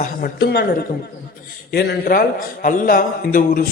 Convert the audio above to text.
மட்டும்தான் இருக்க முடியும். ஏனென்றால் அல்லாஹ் இந்த ஒரு